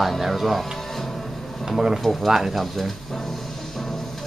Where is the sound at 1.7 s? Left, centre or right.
Centre.